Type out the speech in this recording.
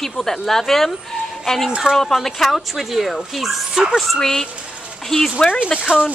People that love him, and he can curl up on the couch with you. He's super sweet. He's wearing the cone.